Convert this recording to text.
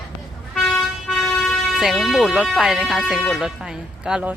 เสียงบูดรถไฟนะคะ เสียงบูดรถไฟก็รถ